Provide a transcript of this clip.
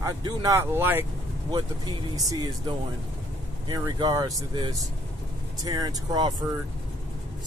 I do not like what the PBC is doing in regards to this Terence Crawford.